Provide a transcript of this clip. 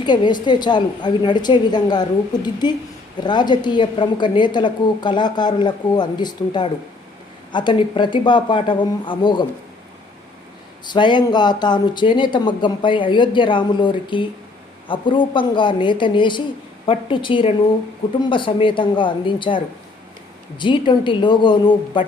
వేస్తే చాలు అవి నడిచే విధంగా రూపుదిద్ది రాజకీయ ప్రముఖ నేతలకు, కళాకారులకు అందిస్తుంటాడు. అతని ప్రతిభా పాటవం అమోఘం. స్వయంగా తాను చేనేత మగ్గంపై అయోధ్య రాములోరికి అపురూపంగా నేత నేసి పట్టు చీరను కుటుంబ సమేతంగా అందించారు. G20 లోగోను.